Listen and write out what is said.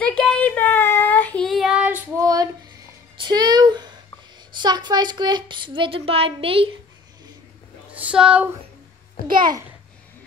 The Gamer, he has won 2 sacrifice grips ridden by me. So, yeah.